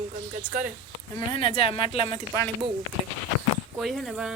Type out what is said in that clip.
કામકાજ કરે. હમણાં હે ને જા માટલામાંથી પાણી બહુ ઉપડે. કોઈ હે ને.